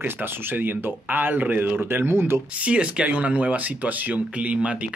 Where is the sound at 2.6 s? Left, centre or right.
Right.